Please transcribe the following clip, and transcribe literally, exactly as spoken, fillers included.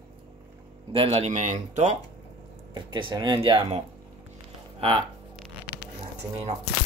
dell'alimento, perché se noi andiamo a un attimino.